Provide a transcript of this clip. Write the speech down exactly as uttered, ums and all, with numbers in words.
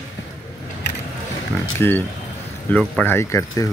कि लोग पढ़ाई करते हुए।